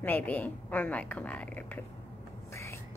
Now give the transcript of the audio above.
Maybe. Or it might come out of your poop.